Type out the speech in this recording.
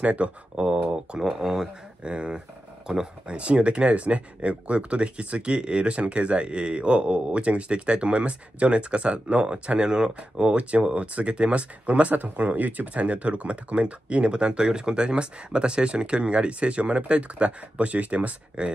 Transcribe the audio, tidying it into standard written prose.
ないと、この信用できないですね。こういうことで引き続き、ロシアの経済をウォッチングしていきたいと思います。情熱司のチャンネルのウォッチングを続けています。このマサトのこの YouTube チャンネル登録、またコメント、いいねボタンとよろしくお願いします。また聖書に興味があり、聖書を学びたいという方、募集しています。